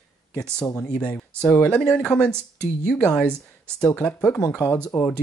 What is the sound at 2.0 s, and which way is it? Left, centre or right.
Speech, centre.